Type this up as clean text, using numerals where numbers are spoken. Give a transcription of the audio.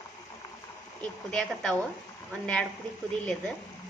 ಈಗ ಕುದಿಯಾಕತ್ತಾವು, ಒಂದೆರಡು ಕುದಿ ಕುದಿಲಿದು.